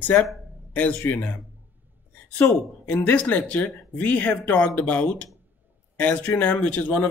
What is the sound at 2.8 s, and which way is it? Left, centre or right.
Speech, left.